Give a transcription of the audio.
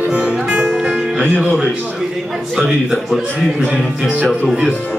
No i nie było wyjścia. Stawili tak pod drzwi, później nikt nie chciał w to uwierzyć.